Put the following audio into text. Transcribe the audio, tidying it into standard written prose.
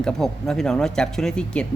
กับ6เนาะพี่น้องเนาะจับชุดให้ที่7